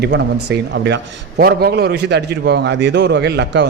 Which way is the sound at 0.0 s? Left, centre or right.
Right.